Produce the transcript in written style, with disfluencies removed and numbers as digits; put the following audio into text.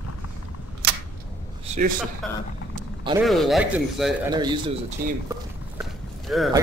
Seriously. I never really liked him because I never used it as a team. Yeah.